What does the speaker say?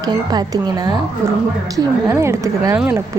பார்த்தீங்கன்னா ஒரு முக்கியமான இடத்துக்கு தாங்க நான்.